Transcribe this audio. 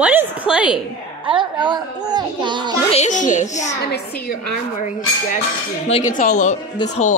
What is playing? I don't know. What is this? Let me see your arm where he scratched you. Like it's all over, this whole